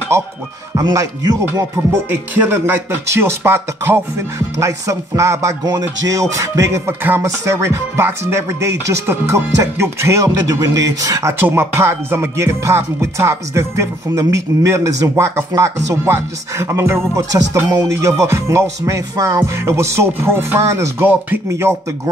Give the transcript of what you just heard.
Awkward. I'm like, you the one promoting killing like the chill spot, the coffin, like something fly by going to jail, begging for commissary, boxing every day just to cook, check your tail literally. I told my partners I'ma get it popping with topics that's different from the meat and millers and waka flocka. So watch this. I'm a lyrical testimony of a lost man found. It was so profound as God picked me off the ground.